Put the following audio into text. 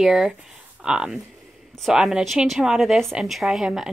Here. So I'm going to change him out of this and try him a